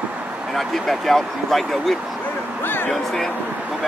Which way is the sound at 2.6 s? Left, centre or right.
Left.